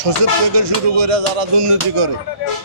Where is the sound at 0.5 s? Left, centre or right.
Right.